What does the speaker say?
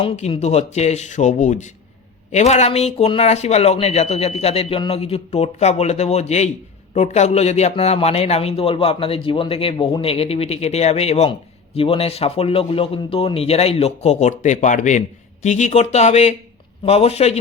কিন্তু হচ্ছে সবুজ। এবার আমি কন্যা রাশি বা লগ্নের জাতক জাতিকাদের জন্য কিছু টোটকা বলে দেবো, যেই টোটকাগুলো যদি আপনারা মানেন, আমি কিন্তু বলবো আপনাদের জীবন থেকে বহু নেগেটিভিটি কেটে যাবে এবং জীবনের সাফল্যগুলো কিন্তু নিজেরাই লক্ষ্য করতে পারবেন। কি কি করতে হবে? অবশ্যই।